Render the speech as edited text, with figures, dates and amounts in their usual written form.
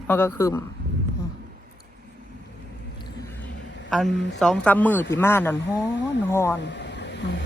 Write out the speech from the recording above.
มันก็ครึ้ม อันสองสามมื้อที่มานั่นฮ้อนฮ้อน